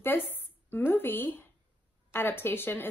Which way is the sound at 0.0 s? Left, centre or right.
Left.